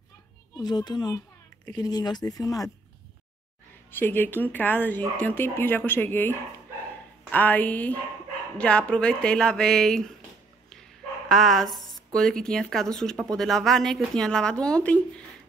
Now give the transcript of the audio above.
Os outros não. É que ninguém gosta de filmado. Cheguei aqui em casa, gente. Tem um tempinho já que eu cheguei. Aí já aproveitei, lavei as coisas que tinha ficado sujas pra poder lavar, né? Que eu tinha lavado ontem.